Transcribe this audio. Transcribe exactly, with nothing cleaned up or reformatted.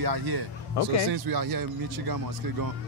We are here. Okay. So since we are here in Michigan, Muskegon,